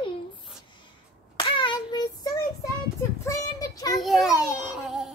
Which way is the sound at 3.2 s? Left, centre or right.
Centre.